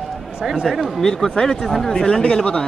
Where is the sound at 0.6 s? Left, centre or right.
Centre; by 2.6 s left.